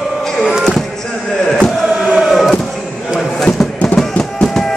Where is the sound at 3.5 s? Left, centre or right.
Left.